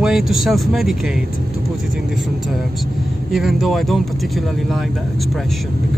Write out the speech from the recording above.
Way to self-medicate, to put it in different terms, even though I don't particularly like that expression.